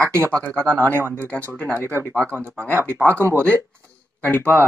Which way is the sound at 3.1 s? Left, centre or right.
Right.